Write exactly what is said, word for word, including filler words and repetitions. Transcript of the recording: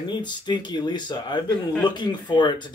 I need Stinky Lisa. I've been looking for it to.